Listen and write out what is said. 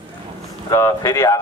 र फेरि आज।